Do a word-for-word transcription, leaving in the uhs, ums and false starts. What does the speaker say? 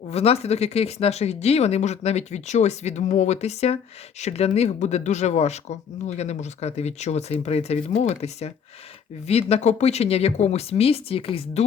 Внаслідок якихось наших дій вони можуть навіть від чогось відмовитися, що для них буде дуже важко. Ну, я не можу сказати, від чого це їм прийдеться відмовитися. Від накопичення в якомусь місці якихось.